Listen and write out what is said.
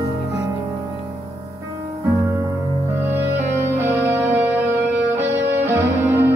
(no speech)